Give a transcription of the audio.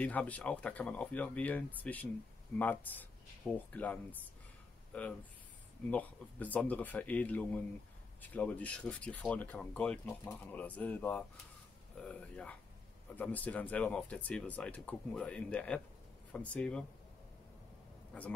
Den habe ich auch, da kann man auch wieder wählen zwischen matt, Hochglanz, noch besondere Veredelungen. Ich glaube, die Schrift hier vorne kann man Gold noch machen oder Silber. Ja, da müsst ihr dann selber mal auf der Cewe-Seite gucken oder in der App von Cewe. Also